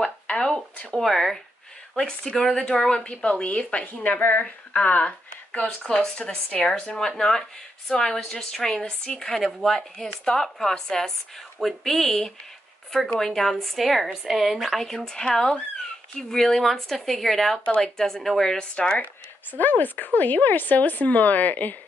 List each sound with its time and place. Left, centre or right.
0.0 s a sound: centre
0.9 s speech: centre; by 4.5 s left
4.7 s speech: left; by 14.8 s centre
15.0 s speech: centre
17.6 s a woman's voice: left
17.9 s speech: centre
18.8 s a woman's voice: centre
19.6 s a woman's voice: left